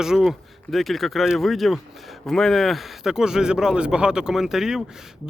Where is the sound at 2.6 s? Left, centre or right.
Centre.